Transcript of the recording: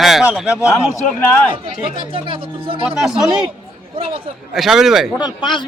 হ্যাঁ। ভালো ব্যবহার। আমার চোখ নাই। কথা সলিড। সাবেলি ভাই। টোটাল 5।